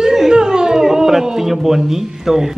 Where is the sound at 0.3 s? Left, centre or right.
Centre.